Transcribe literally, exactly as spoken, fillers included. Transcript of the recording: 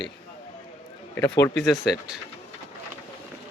এটা ফোর পিসের সেট।